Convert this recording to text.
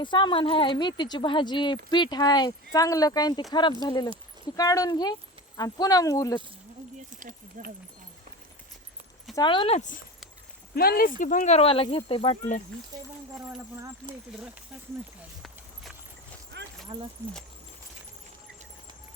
सामान आहे, मेथीची भाजी, पीठ आहे चांगलं काय आणि ते खराब झालेलं ते काढून घे आणि पुन्हा मग उलट चाळूनच म्हणलीस की भंगारवाला घेतोय बाटल्या. भंगारवाला पण आपल्या इकडे रस्ताच नाही, आलाच नाही.